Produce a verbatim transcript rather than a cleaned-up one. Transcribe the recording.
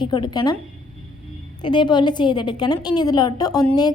കൊടുക്കണം. ഇതേപോലെ ചെയ്തെടുക്കണം. ഇനി ഇതിലോട്ട് ഒന്നേ.